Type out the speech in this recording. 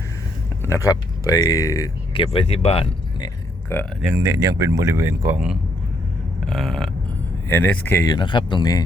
นะครับ ไปเก็บไว้ที่บ้านเนี่ยก็ยังเป็นบริเวณของNSK อยู่นะครับตรงนี้